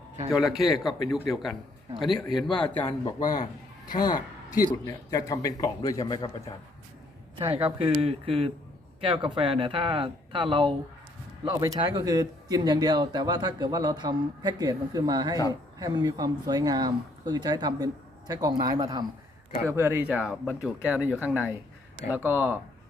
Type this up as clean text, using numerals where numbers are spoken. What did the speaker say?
ใช่ จระเข้ก็เป็นยุคเดียวกัน ครับ คราวนี้เห็นว่าอาจารย์บอกว่าถ้าที่สุดเนี่ยจะทำเป็นกล่องด้วยใช่ไหมครับอาจารย์ ใช่ครับคือแก้วกาแฟเนี่ยถ้าเราเอาไปใช้ก็คือกินอย่างเดียว แต่ว่าถ้าเกิดว่าเราทำแพ็กเกจมันขึ้นมาให้ ครับ ให้มันมีความสวยงามก็คือใช้ทำเป็นใช้กล่องไม้มาทำ ครับ เพื่อที่จะบรรจุแก้วนี้อยู่ข้างใน ครับ แล้วก็